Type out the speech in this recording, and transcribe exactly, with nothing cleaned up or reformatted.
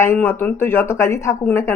Time মতন, তো যত কাজই থাকুক না কেন।